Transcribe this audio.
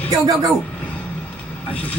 Go, go, go!